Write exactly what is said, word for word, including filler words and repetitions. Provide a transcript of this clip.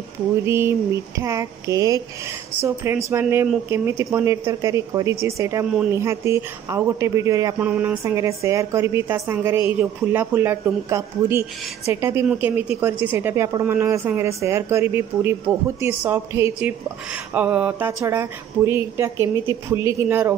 ପୁରୀ, ମିଠା, cake. Show friends ମାନେ, ମୁଁ କେମିତି ପନିର ତରକାରୀ କରିଛି, ସେଇଟା ମୁଁ ନିହାତି ଆଉ ଗୋଟେ ଭିଡ଼ିଓରେ ଆପଣମାନଙ୍କ ସାଙ୍ଗରେ ସେୟାର କରିବି। ତା ସାଙ୍ଗରେ ଏଇ ଯେଉଁ ଫୁଲା ଫୁଲା ଟୁମକା ପୁରୀ, ସେଇଟା ବି ମୁଁ କେମିତି କରିଛି, ସେଇଟା ବି ଆପଣମାନଙ୍କ ସାଙ୍ଗରେ ସେୟାର କରିବି। ପୁରୀ ବହୁତ ହି ସଫ୍ଟ ହେଇଛି। ତା ଛଡ଼ା ପୁରୀଟା କେମିତି ଫୁଲିକିନା।